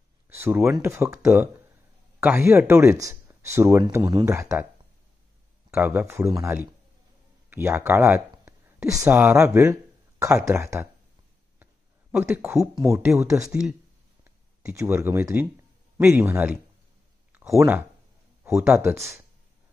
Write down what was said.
सुरवंट फक्त काही आठवडेच सुरवंट म्हणून राहतात, काव्या पुढं म्हणाली. या काळात ते सारा वेळ खात राहतात. मग ते खूप मोठे होत असतील, तिची वर्गमैत्रीण मेरी म्हणाली. हो ना, होतातच.